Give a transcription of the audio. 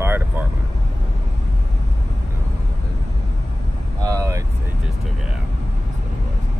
Fire Department. Oh, it just took it out. That's what it was.